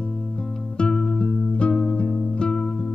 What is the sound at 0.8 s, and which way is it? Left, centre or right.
Music, left.